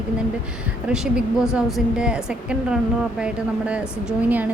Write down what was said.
ഋഷി big boss ഹൗസിന്റെ second റണ്ണറപ്പായിട്ട് നമ്മുടെ സിജോയിനെയാണ്.